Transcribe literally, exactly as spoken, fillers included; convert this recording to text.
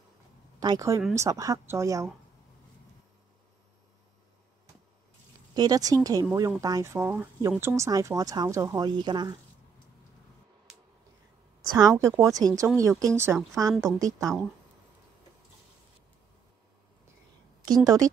大概五十克左右。記得千祈唔好用大火，用中細火炒就可以㗎喇。炒嘅過程中要經常翻動啲豆，見到啲。